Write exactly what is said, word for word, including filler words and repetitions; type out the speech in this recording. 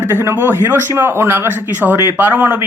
দেখে নেব, হিরোশিমা ও নাগাসাকি শহরে পারমাণবিক।